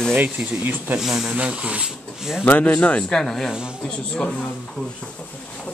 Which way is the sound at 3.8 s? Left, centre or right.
Centre.